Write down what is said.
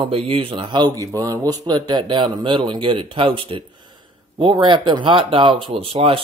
To be using a hoagie bun. We'll split that down the middle and get it toasted. We'll wrap them hot dogs with a slice